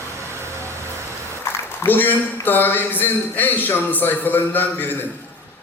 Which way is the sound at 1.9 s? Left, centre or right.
Left.